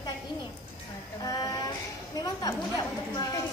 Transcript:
Ini. Memang tak mudah untuk.